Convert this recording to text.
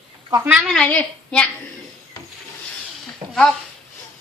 กรอกน้ำให้หน่อยดิ เนี่ย กรอก